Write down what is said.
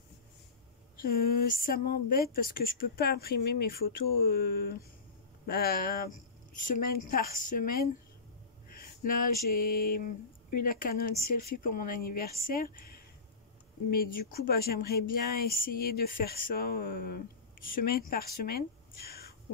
Ça m'embête parce que je peux pas imprimer mes photos semaine par semaine. Là, j'ai eu la Canon Selphy pour mon anniversaire. Mais du coup, j'aimerais bien essayer de faire ça semaine par semaine.